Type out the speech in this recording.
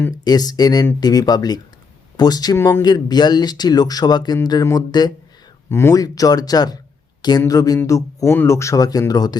SNN TV public. পশ্চিমবঙ্গের 42টি লোকসভা কেন্দ্রের মধ্যে মূল চর্চার কেন্দ্রবিন্দু কোন লোকসভা কেন্দ্র হতে?